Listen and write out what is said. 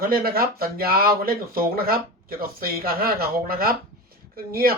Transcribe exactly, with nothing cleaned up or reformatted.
เขาเล่นนะครับ สัญญาวก็เล่นสูงนะครับเกี่ยวกับสี่กับห้ากับหกนะครับเครื่องเงียบ